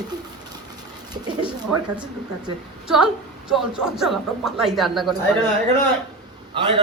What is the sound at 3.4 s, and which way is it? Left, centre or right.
Speech, centre.